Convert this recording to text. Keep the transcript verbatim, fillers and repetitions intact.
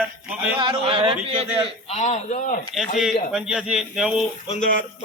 પિચોતેર, એસી, પંચ્યાસી, નેવું, પંદર.